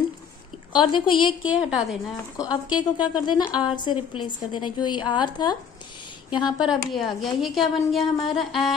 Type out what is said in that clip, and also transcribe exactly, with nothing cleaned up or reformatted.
और देखो ये के हटा देना है आपको। अब के को क्या कर देना, आर से रिप्लेस कर देना। जो ये आर था यहाँ पर अब ये आ गया, ये क्या बन गया हमारा?